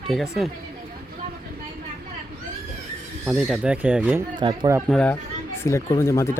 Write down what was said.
ঠিক আছে, মাদিটা দেখে আগে, তারপর আপনারা সিলেক্ট করবেন যে মাদিটা।